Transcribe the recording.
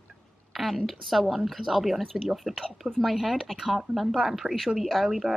and so on, because I'll be honest with you, off the top of my head, I can't remember. I'm pretty sure the early bird